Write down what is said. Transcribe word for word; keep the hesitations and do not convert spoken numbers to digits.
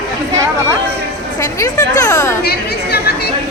বাবা, স্যান্ডউইচ খাচ্ছ?